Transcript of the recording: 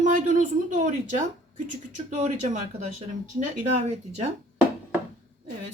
Maydanozumu doğrayacağım. Küçük küçük doğrayacağım arkadaşlarım, içine ilave edeceğim. Evet.